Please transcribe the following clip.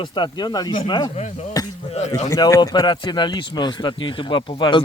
Ostatnio na liszmę? On miał operację na liszmę ostatnio i to była poważna.